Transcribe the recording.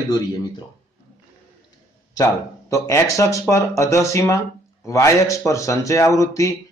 દોરીએ મિત્રો. ચાલો, તો એક્સ અક્ષ પર અધસીમા, વાય અક્ષ પર સંચય આવૃત્તિ.